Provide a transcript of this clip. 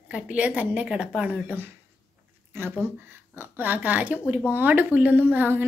കട്ടിലേ തന്നെ കിടപ്പാണ് കേട്ടോ. അപ്പം ആ കാര്യം ഒരുപാട് പുല്ലൊന്നും അങ്ങനെ.